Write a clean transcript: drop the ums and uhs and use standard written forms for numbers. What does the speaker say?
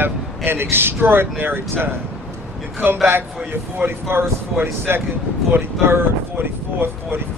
An extraordinary time. And come back for your 41st, 42nd, 43rd, 44th, 45th.